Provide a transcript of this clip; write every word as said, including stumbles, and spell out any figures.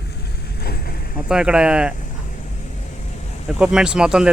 మొత్తం ఇక్కడ ఎక్విప్మెంట్స్ మొత్తం.